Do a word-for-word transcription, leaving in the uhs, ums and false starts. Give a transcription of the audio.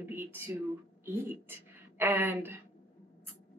Be to eat. And